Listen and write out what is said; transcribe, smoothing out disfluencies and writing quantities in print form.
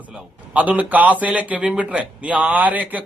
മനസ്സിലാവും. അതുകൊണ്ട് കാസയിലെ കെവിൻ പീറ്ററെ, നീ ആരെയൊക്കെ